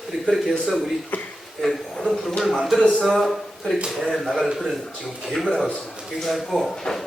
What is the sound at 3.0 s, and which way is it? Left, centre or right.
Speech, centre.